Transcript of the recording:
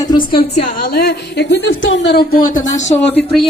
Трускавця. Але якби не втомна робота нашого підприємства.